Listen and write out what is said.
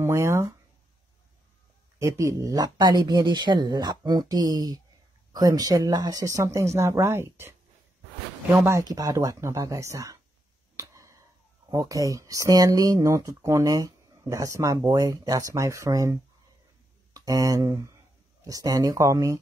Mwen an, epi l ap pale byen de Shell, l ap monte krèm Shell la, I say something's not right. Gen yon bagay ki pa dwat nan bagay sa. Ok, Stanley, nou tout konnen, that's my boy, that's my friend. And Stanley call me.